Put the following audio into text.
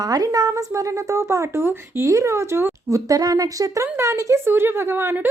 వారి నామస్మరణతో పాటు ఈ రోజు ఉత్తరా నక్షత్రం, దానికి సూర్య భగవానుడు.